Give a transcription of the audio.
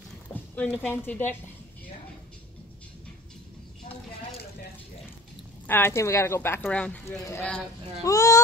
We're in the fancy deck. Yeah. How do we get out of the fancy deck? I think we gotta go back around. We gotta go back up and around. Whoa!